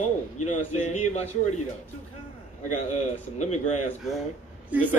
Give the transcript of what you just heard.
Home, you know what I'm saying? Just me and my shorty though. Too kind. I got some lemongrass growing. You